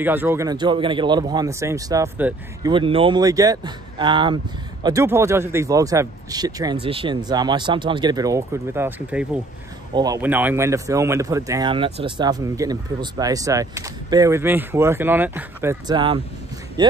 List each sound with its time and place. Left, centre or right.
0.0 s speech: centre